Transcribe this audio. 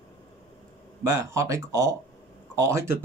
បាទហត់ឲ្យក្អកក្អកឲ្យធ្វើ។